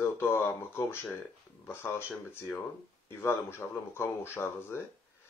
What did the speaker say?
אותו המקום שבחר השם בציון, היווה למושב, למקום המושב הזה.